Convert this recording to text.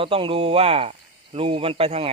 เราต้องดูว่ารูมันไปทางไหน